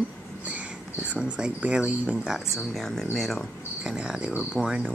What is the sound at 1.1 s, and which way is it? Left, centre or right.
Speech, right.